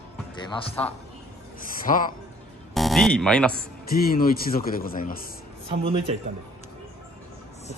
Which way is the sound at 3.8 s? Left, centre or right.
Left.